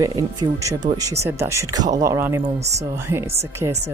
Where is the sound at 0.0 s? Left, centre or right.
Centre.